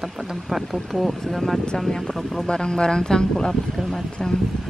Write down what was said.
Tempat-tempat pupuk segala macam yang perlu-perlu barang-barang cangkul apa segala macam.